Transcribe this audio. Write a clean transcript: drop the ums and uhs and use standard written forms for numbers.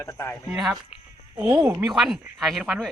นี่นะครับ โอ้ มีควัน ถ่ายเห็นควันด้วย